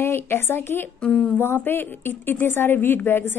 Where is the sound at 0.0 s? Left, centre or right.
Left.